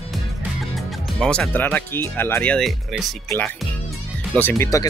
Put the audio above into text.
Vamos a entrar aquí al área de reciclaje. Los invito a que